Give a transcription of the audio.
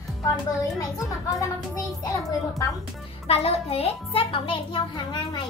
Còn với máy rút bằng co Yamafuji sẽ là 11 bóng. Và lợi thế xếp bóng đèn theo hàng ngang này.